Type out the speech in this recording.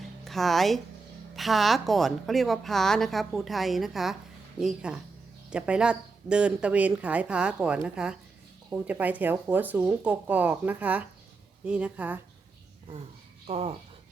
ขาย พ้าก่อนเขาเรียกว่าพ้านะคะภูไทยนะคะ นี่ค่ะ จะไปลาดเดินตะเวนขายพ้าก่อนนะคะ คงจะไปแถวขัวสูงกกอกนะคะ นี่นะคะ ก็